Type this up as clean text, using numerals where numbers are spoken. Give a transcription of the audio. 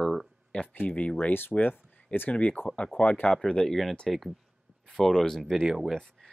FPV race with. It's going to be a quadcopter that you're going to take photos and video with.